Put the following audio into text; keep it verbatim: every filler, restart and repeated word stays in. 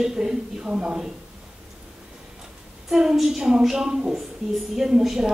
Zaszczyty i honory. Celem życia małżonków jest jedność.